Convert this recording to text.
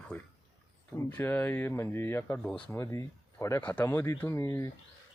होईल तुमच्या हे म्हणजे एका ढोसमध्ये, थोड्या खतामध्ये तुम्ही.